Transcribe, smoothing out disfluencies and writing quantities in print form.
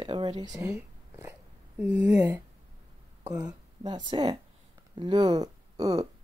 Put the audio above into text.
Already, so. That's it. L, U.